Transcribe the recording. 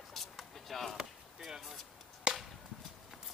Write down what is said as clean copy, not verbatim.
Good job. Good job, Mark.